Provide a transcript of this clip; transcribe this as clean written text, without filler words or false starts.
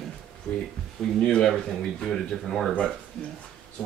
If we knew everything, we'd do it a different order, but Yeah. So.